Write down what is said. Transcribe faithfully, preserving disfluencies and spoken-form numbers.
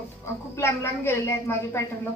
खूप लांब लांब गेलेले आहेत माझे पॅटर्न.